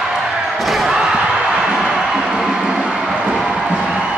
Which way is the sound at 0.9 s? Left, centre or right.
Centre.